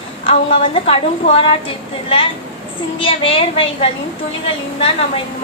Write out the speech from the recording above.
அவங்க வந்து கடும் போராட்டத்தில் சிந்திய வேர்வைகளின் துளிகளின் தான் நம்ம இந்த.